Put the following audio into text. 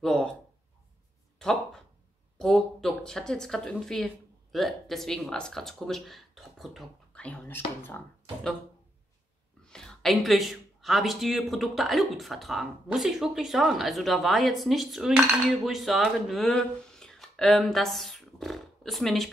Ja, top Produkt. Ich hatte jetzt gerade irgendwie, deswegen war es gerade so komisch. Top Produkt, kann ich auch nicht gut sagen. Ne? Eigentlich habe ich die Produkte alle gut vertragen, muss ich wirklich sagen. Also da war jetzt nichts irgendwie, wo ich sage, nö, das ist mir nicht